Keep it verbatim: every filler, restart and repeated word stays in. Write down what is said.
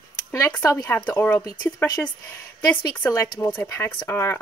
Next up, we have the Oral-B toothbrushes. This week's select multi-packs are